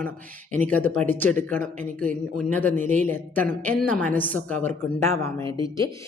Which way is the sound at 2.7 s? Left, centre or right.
Right.